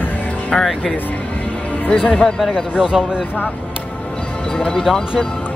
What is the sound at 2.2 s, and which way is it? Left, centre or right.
Speech, centre.